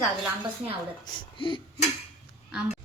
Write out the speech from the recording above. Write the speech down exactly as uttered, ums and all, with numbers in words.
दादूला आंबच नाही आवडत. आंब.